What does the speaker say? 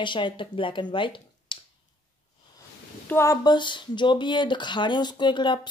शायद तक black and white. तो आप बस जो भी ये दिखा रहे हैं उसको अगर आप।